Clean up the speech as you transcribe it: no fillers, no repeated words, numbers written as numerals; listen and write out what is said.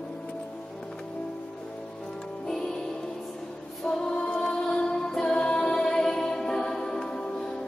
Nichts von deiner.